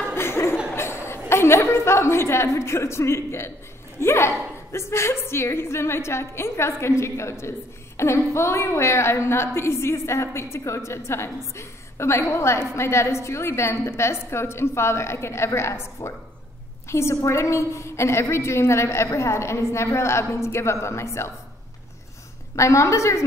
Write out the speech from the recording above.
I never thought my dad would coach me again. Yet, this past year, he's been my track and cross-country coaches, and I'm fully aware I am not the easiest athlete to coach at times. But my whole life, my dad has truly been the best coach and father I could ever ask for. He supported me in every dream that I've ever had and has never allowed me to give up on myself. My mom deserves